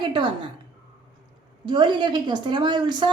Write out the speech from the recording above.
കിട്ടുമെന്ന്. ജോലി ലഭിക്കും. സ്ഥിരമായ ഉത്സാഹം.